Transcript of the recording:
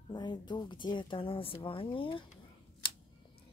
Найду, где это название.